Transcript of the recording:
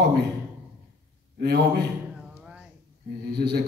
Me. Naomi. All right. He said,